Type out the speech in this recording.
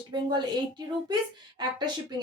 Bengal 80 rupees, একটা shipping.